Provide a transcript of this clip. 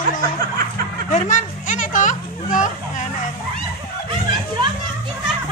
Herman, enek to? Engko enek.